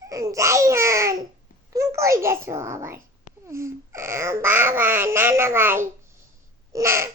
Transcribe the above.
জাইহান, তুমি কই গেছো আবার? বাবা, নানা ভাই না।